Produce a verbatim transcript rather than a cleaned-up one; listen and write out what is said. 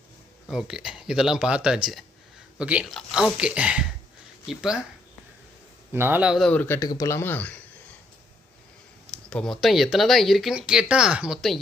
Okay, இதெல்லாம் பார்த்தாச்சு. Okay okay இப்போ நாலாவதாக ஒரு கட்டுக்கு போகலாமா? இப்போ மொத்தம் எத்தனை தான் இருக்குன்னு கேட்டால் மொத்தம்.